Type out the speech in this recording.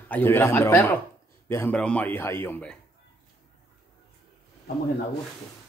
Hay un gran mal perro. Hubiera sembrado maíz ahí, hombre. Estamos en agosto.